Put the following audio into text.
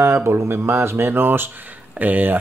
volumen más, menos,